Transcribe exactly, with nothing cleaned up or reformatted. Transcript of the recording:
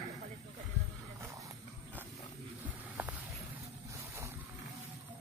Palit mo kanila ng.